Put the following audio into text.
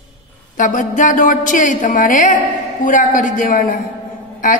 તો આ બધા ડોટ છે એ તમારે પૂરા કરી દેવાના. આ.